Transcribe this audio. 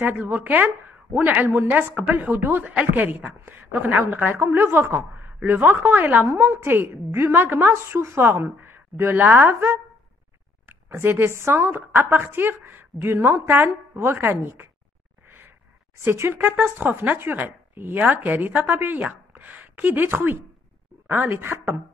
هذا البركان ونعلموا الناس قبل حدوث الكارثة. Donc نعاود نقرا لكم. Le volcan. Le volcan est la montée du magma sous forme de lave et des cendres à partir d'une montagne volcanique. C'est une catastrophe naturelle. هي كارثة طبيعية qui détruit، اللي تحطم.